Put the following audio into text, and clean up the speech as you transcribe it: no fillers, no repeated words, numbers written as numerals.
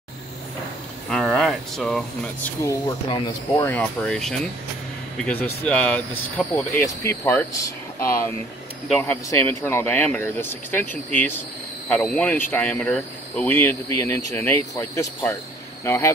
Alright, so I'm at school working on this boring operation because this couple of ASP parts don't have the same internal diameter. This extension piece had a 1-inch diameter, but we needed to be an inch and an eighth like this part. Now I have